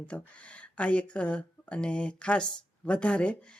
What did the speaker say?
તો આ એક અને ખાસ વધારે.